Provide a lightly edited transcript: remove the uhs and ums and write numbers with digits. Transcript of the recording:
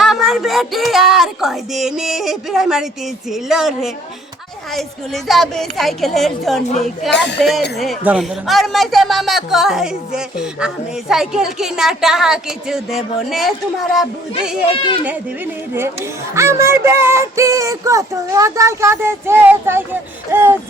আমার বেটি আর কয়দিন প্রাইমারিতে ছিল রে, হাই স্কুলে যাবে সাইকেলের জন্য কাঁদে রে। আর মাঝে মামা কয় যে আমি সাইকেল কিনা টাকা কিছু দেব নে, তোমার আব্বু দিয়ে কিনে দিবি নে রে। আমার বেটি কত আদায় কাঁদেছে সাইকেল।